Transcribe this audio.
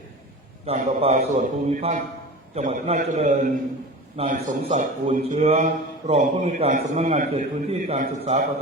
การประปาส่วนภูมิภาคจังหวัดอำนาจเจริญ นายสมศักดิ์ ภูลเชื้อ รองผู้อำนวยการสำนักงานเขตพื้นที่การศึกษาประ